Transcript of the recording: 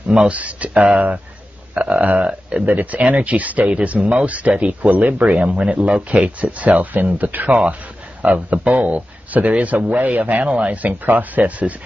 Most that its energy state is most at equilibrium when it locates itself in the trough of the bowl. So there is a way of analyzing processes.